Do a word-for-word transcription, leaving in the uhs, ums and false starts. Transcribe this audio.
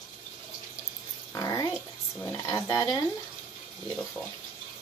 All right, so we're gonna add that in. Beautiful.